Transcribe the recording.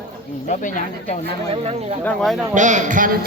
บ่เป็นหยัง เจ้านั่งไว้ นั่งไว้ นั่งไว้ นาคคัน